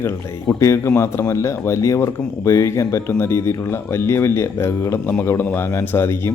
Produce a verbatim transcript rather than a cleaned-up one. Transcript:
കുട്ടികൾക്ക് മാത്രമല്ല, വലിയവർക്കും ഉപയോഗിക്കാൻ പറ്റുന്ന രീതിയിലുള്ള വലിയ വലിയ ബാഗുകളും നമുക്ക് അവിടെ നിന്ന് വാങ്ങാൻ സാധിക്കും.